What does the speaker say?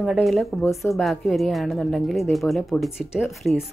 നിങ്ങളുടെ കയ്യിൽ കുബൂസ് ബാക്കി വരികയാണെന്നുണ്ടെങ്കിൽ ഇതേപോലെ പൊടിച്ചിട്ട് ഫ്രീസ്